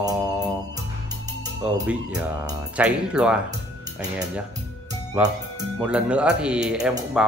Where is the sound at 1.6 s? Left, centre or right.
Centre.